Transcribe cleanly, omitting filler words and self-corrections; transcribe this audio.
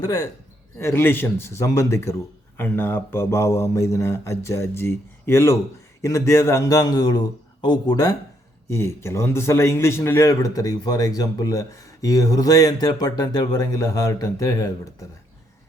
ಅಂದರೆ ರಿಲೇಷನ್ಸ್, ಸಂಬಂಧಿಕರು, ಅಣ್ಣ, ಅಪ್ಪ, ಭಾವ, ಮೈದುನ, ಅಜ್ಜ, ಅಜ್ಜಿ ಇವೆಲ್ಲವೂ. ಇನ್ನು ದೇಹದ ಅಂಗಾಂಗಗಳು, ಅವು ಕೂಡ ಈ ಕೆಲವೊಂದು ಸಲ ಇಂಗ್ಲೀಷ್ನಲ್ಲಿ ಹೇಳ್ಬಿಡ್ತಾರೆ. ಈಗ ಫಾರ್ ಎಕ್ಸಾಂಪಲ್, ಈ ಹೃದಯ ಅಂತೇಳಿ ಪಟ್ ಅಂತೇಳಿ ಬರೋಂಗಿಲ್ಲ, ಹಾರ್ಟ್ ಅಂತೇಳಿ ಹೇಳ್ಬಿಡ್ತಾರೆ.